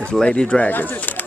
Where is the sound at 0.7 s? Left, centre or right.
Left.